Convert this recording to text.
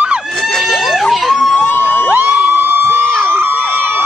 I'm gonna try and get over here. 1, 2, 3.